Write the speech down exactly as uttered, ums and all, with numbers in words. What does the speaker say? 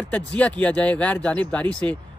तजज़िया किया जाए गैर जानिबदारी से।